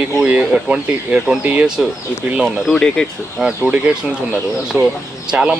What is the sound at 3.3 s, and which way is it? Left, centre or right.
Speech, centre.